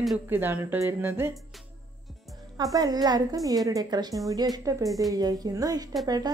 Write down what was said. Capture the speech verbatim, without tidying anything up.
Look ഇതാണ് കേട്ടോ വരുന്നത്. അപ്പോൾ എല്ലാവർക്കും ഈ ഒരു ഡെക്കറേഷൻ വീഡിയോ ഇഷ്ടപ്പെട്ടു വിചാരിക്കുന്നു. ഇഷ്ടപ്പെട്ട